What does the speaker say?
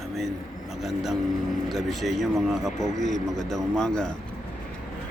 Amen. Magandang gabi sa inyo, mga kapogi. Magandang umaga.